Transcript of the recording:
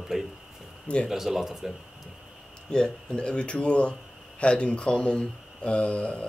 Played. Yeah. There's a lot of them. Yeah, and every tour had in common.